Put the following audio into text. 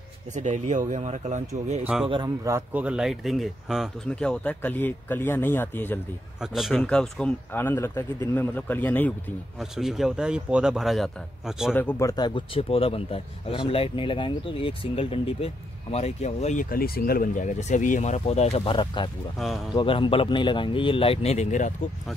जैसे डहलिया हो गया हमारा, कलांचू हो गया, इसको अगर हम रात को अगर लाइट देंगे तो उसमें क्या होता है, कलियां नहीं आती हैं जल्दी। मतलब दिन का उसको आनंद लगता है कि दिन में मतलब कलियां नहीं उगती हैं। तो ये क्या होता है, ये पौधा भरा जाता है, पौधा को बढ़ता है, गुच्छे पौधा बनता है। अगर हम लाइट नहीं लगाएंगे तो एक सिंगल डंडी पे हमारा क्या होगा, ये कली सिंगल बन जाएगा। जैसे अभी ये हमारा पौधा ऐसा भर रखा है पूरा, तो अगर हम बल्ब नहीं लगाएंगे, ये लाइट नहीं देंगे रात को,